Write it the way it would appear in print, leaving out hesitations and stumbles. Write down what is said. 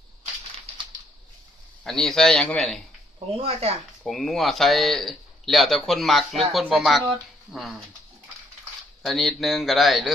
อันนี้ใส่หยังคุณแม่นี่ ผงนัวจ้ะ ผงนัวใส่แล้วแต่คนมักหรือคนบ่มัก ใส่ชูรส ใส่นิดนึงก็ได้หรือ